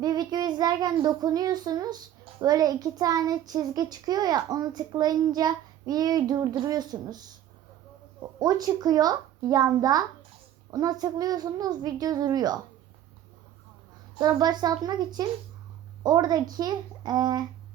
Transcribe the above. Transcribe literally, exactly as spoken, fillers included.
Bir video izlerken dokunuyorsunuz. Böyle iki tane çizgi çıkıyor ya, onu tıklayınca videoyu durduruyorsunuz. O çıkıyor yanda. Ona tıklıyorsunuz, video duruyor. Sonra başlatmak için oradaki e,